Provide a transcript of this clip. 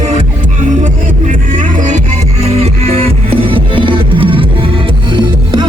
อำเภอหาเหมือนประชา